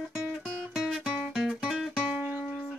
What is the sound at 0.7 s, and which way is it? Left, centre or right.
Music, centre.